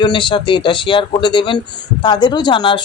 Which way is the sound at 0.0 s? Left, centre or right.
Centre.